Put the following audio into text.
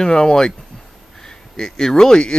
And I'm like, it really